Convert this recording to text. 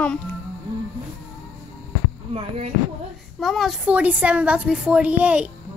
My granny was. My mom's 47, about to be 48.